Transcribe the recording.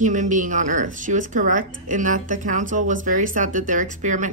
Human being on Earth. She was correct in that the council was very sad that their experiment